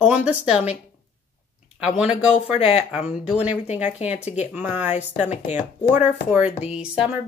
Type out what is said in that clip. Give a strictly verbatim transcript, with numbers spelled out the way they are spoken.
On the stomach. I wanna go for that. I'm doing everything I can to get my stomach in order for the summer.